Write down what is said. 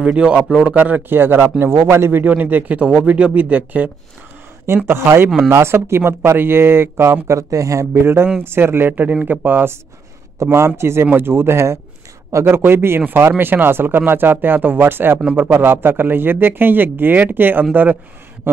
Video upload कर रखी है, अगर आपने वो वाली वीडियो नहीं देखी तो वो वीडियो भी देखें। इंतहाई मुनासिब कीमत पर ये काम करते हैं। बिल्डिंग से रिलेटेड इनके पास तमाम चीज़ें मौजूद हैं। अगर कोई भी इंफॉर्मेशन हासिल करना चाहते हैं तो व्हाट्सएप नंबर पर राब्ता कर लें। ये देखें, ये गेट के अंदर।